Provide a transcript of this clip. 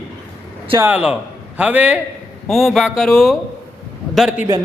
ચાલો, હવે હું ઊભા કરું ધરતીબેન.